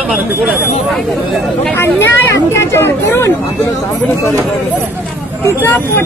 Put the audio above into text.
अन्याय अत्याचार करून तिचं पोट.